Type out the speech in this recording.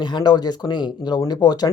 Hand over చేసుకుని ఇందులో ఉండిపోవచ్చు.